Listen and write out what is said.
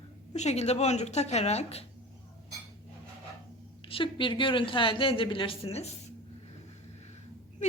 Bu şekilde boncuk takarak şık bir görüntü elde edebilirsiniz.